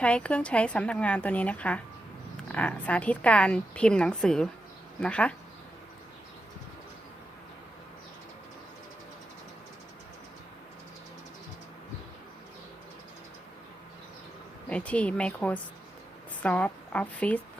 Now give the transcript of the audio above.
ช้เครื่องใช้สำนักงานตัวนี้นะคะ สาธิตการพิมพ์หนังสือนะคะ ไปที่ Microsoft Office.